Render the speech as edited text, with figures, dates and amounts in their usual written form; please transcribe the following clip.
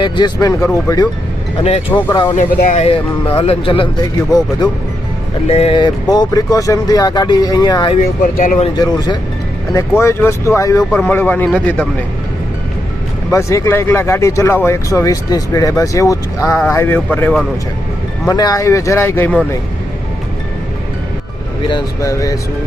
Adjustment કરવું પડ્યું અને છોકરાઓને બધા એમ હલન ચલન થઈ ગયું બહુ બધું. એટલે બહુ પ્રિકોશનથી આ ગાડી અહીંયા હાઈવે ઉપર ચાલવાની જરૂર છે અને કોઈ જ વસ્તુ હાઈવે ઉપર મળવાની નથી તમને. બસ એકલા એકલા ગાડી ચલાવો 120ની સ્પીડે, બસ એવું જ આ હાઈવે ઉપર રહેવાનું છે. મને આ હાઈવે જરાય ગમ્યો નહીં. વિરાંશભાઈ હવે શું?